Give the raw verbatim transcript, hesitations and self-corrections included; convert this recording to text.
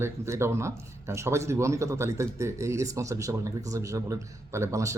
কিন্তু এটাও না, কারণ সবাই যদি ভুয়ামি কথা তাহলে ইতালিতে এই স্পন্সর বিষয় বলেন, এগ্রিকালচার বিষয় বলেন, তাহলে বাংলাদেশের।